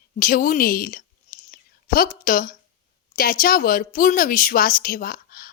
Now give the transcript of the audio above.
घेऊन येईल. फक्त त्याच्यावर पूर्ण विश्वास ठेवा.